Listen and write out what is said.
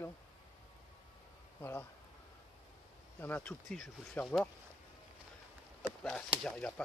Voilà. Il y en a un tout petit, je vais vous le faire voir. Hop là, si j'arrive à pas.